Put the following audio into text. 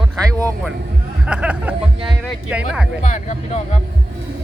รถขายโอ่งมัน โอ่งบางใหญ่เลยกิน ใหญ่มากเลย บ้านครับพี่น้องครับ